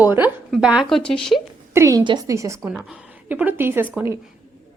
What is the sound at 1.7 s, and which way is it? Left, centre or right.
Speech, right.